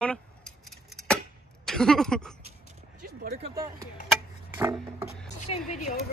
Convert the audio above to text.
Just buttercup that? Same video over.